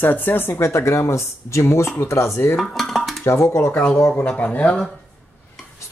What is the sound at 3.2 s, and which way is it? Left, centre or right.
Speech, left.